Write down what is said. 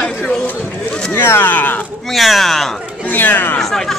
Meow, meow, meow.